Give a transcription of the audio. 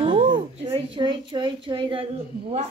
छोई छोई छोई छोई दादू।